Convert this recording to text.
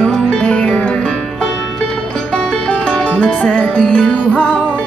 Bear looks at the U-Haul.